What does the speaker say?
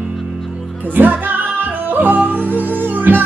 'Cause I got a whole